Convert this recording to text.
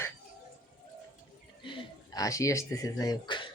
হাসি আসতেছে, যাই হোক।